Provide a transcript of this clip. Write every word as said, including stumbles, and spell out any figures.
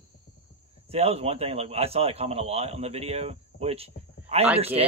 See, that was one thing. Like, I saw that comment a lot on the video, which I understand.